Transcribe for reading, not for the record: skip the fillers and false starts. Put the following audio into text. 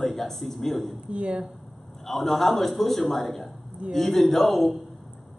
Got 6 million. Yeah. I don't know how much Pusha might have got. Yeah. Even though